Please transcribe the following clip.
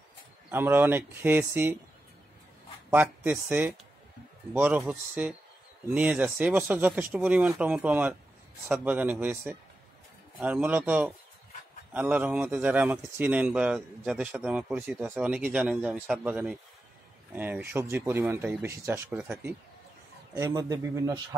আমরা অনেক খেয়েছি, পাকতেছে, বড় হচ্ছে, নিয়ে যাচ্ছে। এবছর যথেষ্ট পরিমাণ টমেটো আমার ছাদ বাগানে হয়েছে। আর মূলত আল্লাহর রহমতে যারা আমাকে চিনেন বা যাদের সাথে আমার পরিচিত আছে অনেকেই জানেন যে আমি ছাদ বাগানে সবজি পরিমাণটাই বেশি চাষ করে থাকি। এর মধ্যে বিভিন্ন।